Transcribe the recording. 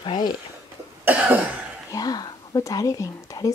Right. Yeah. What Daddy think? Daddy's.